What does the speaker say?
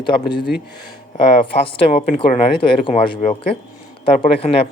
তো আপনি যদি first time open করেন আর তো এরকম আসবে। ওকে, তারপর এখানে।